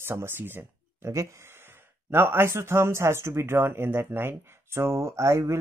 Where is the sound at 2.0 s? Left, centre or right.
Right.